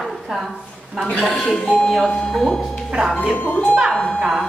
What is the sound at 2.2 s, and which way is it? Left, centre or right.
Speech, centre.